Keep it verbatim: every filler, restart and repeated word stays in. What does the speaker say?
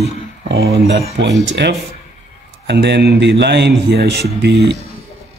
on that point F, and then the line here should be.